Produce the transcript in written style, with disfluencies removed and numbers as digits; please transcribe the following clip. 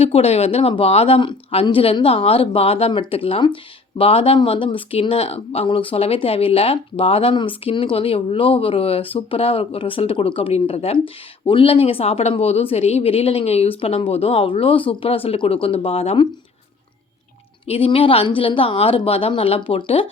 இது கூடவே வந்து நம்ம பாதாம் 5லேருந்து 6 பாதாம் எடுத்துக்கலாம். பாதாம் வந்து நம்ம ஸ்கின்னை அவங்களுக்கு சொல்லவே தேவையில்லை. பாதாம் நம்ம ஸ்கின்னுக்கு வந்து எவ்வளோ ஒரு சூப்பராக ஒரு ரிசல்ட் கொடுக்கும் அப்படின்றத உள்ளே நீங்கள் சாப்பிடும் போதும் சரி, வெளியில் நீங்கள் யூஸ் பண்ணும் போதும் அவ்வளோ சூப்பராக ரிசல்ட் கொடுக்கும் இந்த பாதாம். இதுவுமே ஒரு 5லேருந்து 6 பாதாம் நல்லா போட்டு.